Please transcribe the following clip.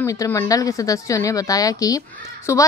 मित्र मंडल के सदस्यों ने बताया कि सुबह।